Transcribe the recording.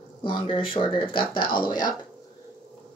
Longer, shorter, I've got that all the way up.